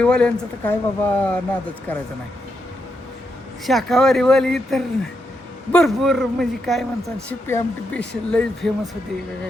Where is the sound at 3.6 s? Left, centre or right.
Centre.